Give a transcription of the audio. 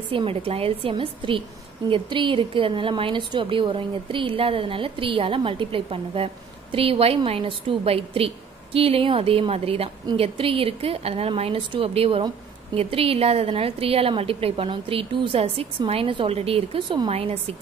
LCM எடுக்கலாம். LCM is 3. இங்கே 3 இருக்குது, அதனால -2 அப்படியே வரும். இங்கே 3 இல்லாததுனால 3யால் மல்டிப்ளை பண்ணுவேன். 3y minus 2 by 3. கீழேயும் அதே மாதிரி தான். இங்கே 3 இருக்குது, அதனால -2 அப்படியே வரும். இங்கே 3 இல்லாததுனால 3யால் மல்டிப்ளை பண்ணுவோம். 3 2 are 6, minus already இருக்குது, ஸோ -6.